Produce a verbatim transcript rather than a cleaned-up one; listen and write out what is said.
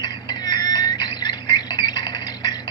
(no speech)